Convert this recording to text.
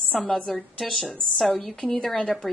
some other dishes. So you can either end up